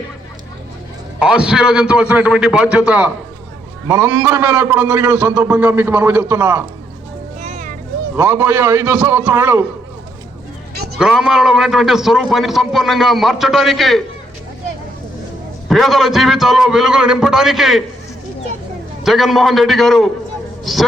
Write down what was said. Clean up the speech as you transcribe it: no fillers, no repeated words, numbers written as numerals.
ఆశీర్వదించవలసినటువంటి బాధ్యత మనందరి మీద కూడా ఉందని కూడా సందర్భంగా మీకు మనవి చేస్తున్నా. రాబోయే 5 సంవత్సరాలు గ్రామాలలో ఉన్నటువంటి స్వరూపాన్ని సంపూర్ణంగా మార్చడానికి, పేదల జీవితాల్లో వెలుగులు నింపడానికి జగన్మోహన్ రెడ్డి గారు.